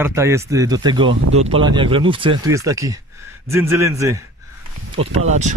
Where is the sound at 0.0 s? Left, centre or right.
Centre.